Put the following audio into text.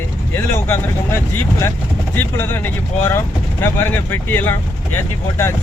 எதில் உட்காந்துருக்கோம்னா ஜீப்பில் தான் இன்றைக்கி போகிறோம். நான் பாருங்கள், பெட்டியெல்லாம் ஏற்றி போட்டாச்சு.